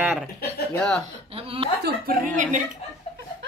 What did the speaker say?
Yo. Tuber ngene.